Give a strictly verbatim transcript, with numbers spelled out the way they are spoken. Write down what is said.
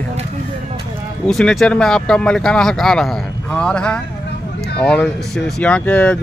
उस नेचर में आपका मालिकाना हक आ रहा है। हाँ, आ रहा है। और यहाँ के।